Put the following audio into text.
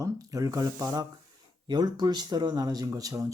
열갈바락 열불시대로 나눠진 것처럼.